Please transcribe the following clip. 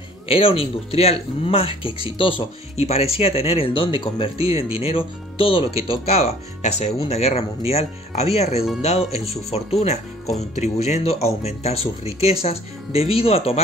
Era un industrial más que exitoso y parecía tener el don de convertir en dinero todo lo que tocaba. La Segunda Guerra Mundial había redundado en su fortuna, contribuyendo a aumentar sus riquezas debido a tomar